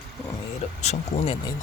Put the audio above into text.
Oh, hirap siyang kunin. Ayun.